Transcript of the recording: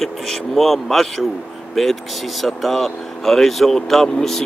לשמוע משהו בעת גסיסתה, הרי זו אותה מוסיקה.